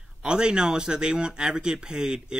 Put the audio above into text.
All they know is that they won't ever get paid.